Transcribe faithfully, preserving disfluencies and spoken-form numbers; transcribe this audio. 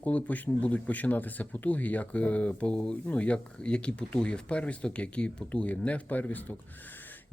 Коли будуть починатися потуги, як, ну, як, які потуги в первісток, які потуги не в первісток.